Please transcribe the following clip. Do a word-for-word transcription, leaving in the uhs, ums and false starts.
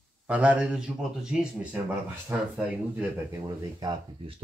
Parlare del giubbotto jeans mi sembra abbastanza inutile perché è uno dei capi più